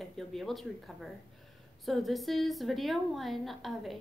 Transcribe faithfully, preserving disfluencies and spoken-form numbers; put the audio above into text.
If you'll be able to recover. So this is video one of a